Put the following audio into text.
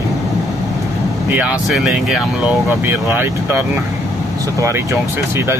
यहाँ से लेंगे हम लोग अभी राइट टर्न, सतवारी चौक से सीधा।